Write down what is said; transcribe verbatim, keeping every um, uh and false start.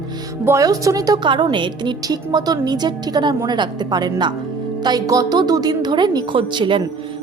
বয়সজনিত কারণে তিনি ঠিকমতো নিজের ঠিকানা মনে রাখতে পারেন না, তাই গত দুদিন ধরে নিখোঁজ ছিলেন।